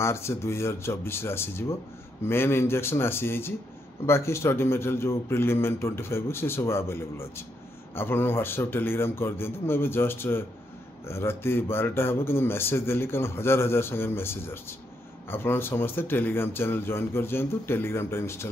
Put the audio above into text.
March 2024ରେ ଆସିଯିବ। Main injection ଆସିଯାଇଛି। ବାକି ଷ୍ଟଡି ମେଟେରିଆଲ୍ ଯେଉଁ ପ୍ରିଲିମ୍ ମେନ୍ 25 ସେସବୁ ଆଭେଲେବୁଲ୍ ଅଛି। ଆପଣ ହ୍ୱାଟ୍ସଆପ୍, ଟେଲିଗ୍ରାମ କରିଦିଅନ୍ତୁ। ମୁଁ ଏବେ ଜଷ୍ଟ ରାତି 12ଟା ହେବ, କିନ୍ତୁ ମେସେଜ୍ ଦେଲି, କାରଣ ହଜାର ହଜାର ସଂଖ୍ୟାରେ ମେସେଜ୍ ଆସୁଛି। ଆପଣ ସମସ୍ତେ Telegram channel join କରିଯାଆନ୍ତୁ, ଟେଲିଗ୍ରାମଟା ଇନଷ୍ଟଲ୍।